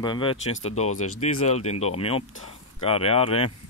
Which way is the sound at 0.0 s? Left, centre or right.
Centre.